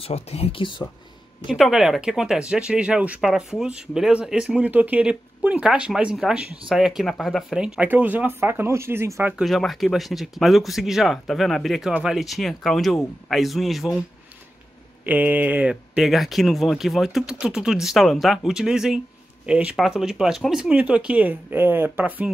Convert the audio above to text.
Só tem aqui só. Então, galera, o que acontece? Já tirei já os parafusos, beleza? Esse monitor aqui, ele por encaixe, mais encaixe, sai aqui na parte da frente. Aqui eu usei uma faca, não utilizei faca, que eu já marquei bastante aqui. Mas eu consegui já, tá vendo? Abrir aqui uma valetinha, que é onde as unhas vão pegar aqui, não vão aqui, vão tudo desinstalando, tá? Utilizem espátula de plástico. Como esse monitor aqui é para fim